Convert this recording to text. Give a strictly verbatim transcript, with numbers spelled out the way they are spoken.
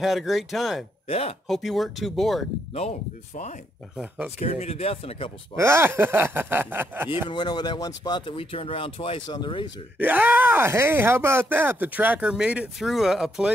Had a great time. Yeah. Hope you weren't too bored. No, it was fine. Okay. Scared me to death in a couple spots. You even went over that one spot that we turned around twice on the RZR. Yeah. Hey, how about that? The tracker made it through a, a place.